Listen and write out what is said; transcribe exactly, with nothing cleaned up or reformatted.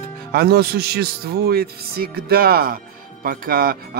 Оно существует всегда, пока.